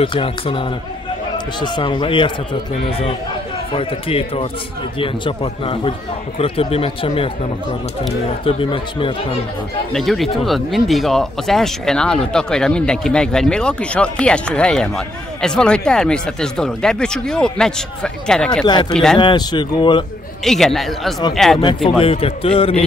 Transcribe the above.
Játszanának. És ez számomra érthetetlen ez a fajta két arc egy ilyen csapatnál, hogy akkor a többi meccsen miért nem akarnak ennyire, a többi meccs miért nem. De Gyuri, tudod, mindig az első helyen állót akarja mindenki megverni, még akkor is, ha kieső helyen van. Ez valahogy természetes dolog, de ebből csak jó meccs kerekedhet ki, Hát lehet, hogy az nem? első gól Igen, az akkor meg fogja eldönti majd. Őket törni.